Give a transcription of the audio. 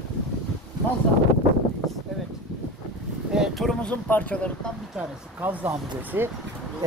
Kaz Dağı Müzesi'ndeyiz. Evet. Turumuzun parçalarından bir tanesi Kaz Dağı Müzesi.